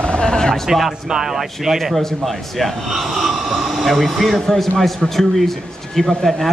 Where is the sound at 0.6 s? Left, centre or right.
Centre.